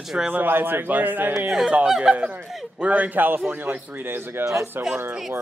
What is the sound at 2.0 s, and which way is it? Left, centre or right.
Speech, right.